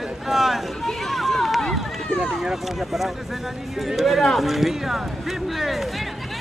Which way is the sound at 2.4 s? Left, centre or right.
Centre.